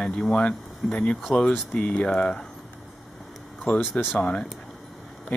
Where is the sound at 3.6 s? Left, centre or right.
Left.